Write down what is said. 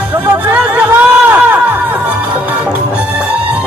ᱡᱚᱛᱚ ᱵᱮᱥ ᱜᱮ ᱵᱟᱝ?